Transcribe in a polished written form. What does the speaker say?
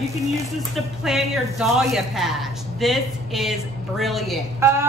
You can use this to plan your dahlia patch. This is brilliant.